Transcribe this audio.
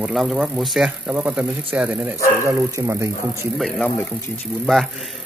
15 cho các bác mua xe. Các bác quan tâm đến chiếc xe thì liên hệ số Zalo trên màn hình 0975 709 943.